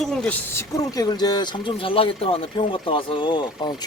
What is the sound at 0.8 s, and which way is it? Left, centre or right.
Speech, centre.